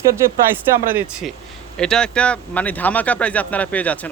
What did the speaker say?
আজকের যে প্রাইসটা আমরা দিচ্ছি এটা একটা মানে ধামাকা প্রাইস আপনারা পেয়ে যাচ্ছেন।